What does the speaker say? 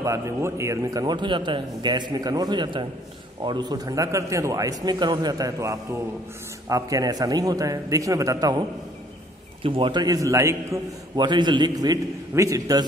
बाद में वो एयर में कन्वर्ट हो जाता है, गैस में कन्वर्ट हो जाता है, और उसको ठंडा करते हैं तो आइस में कन्वर्ट हो जाता है। तो आप कह रहे हैं ऐसा नहीं होता है। देखिए मैं बताता हूँ कि water is a liquid which does